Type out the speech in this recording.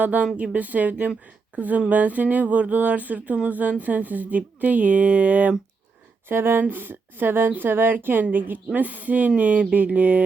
Adam gibi sevdim kızım ben seni, vurdular sırtımızdan, sensiz dipteyim. Seven seven severken de gitmesini bilir.